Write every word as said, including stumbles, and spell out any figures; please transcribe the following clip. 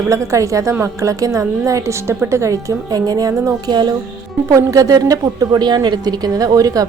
കഴിക്കാത്ത മക്കളൊക്കെ നന്നായിട്ട് ഇഷ്ടപ്പെട്ട് കഴിക്കും. എങ്ങനെയാണെന്ന് നോക്കിയാലോ. പൊൻകതിറിന്റെ പുട്ടുപൊടിയാണ് എടുത്തിരിക്കുന്നത്, ഒരു കപ്പ്.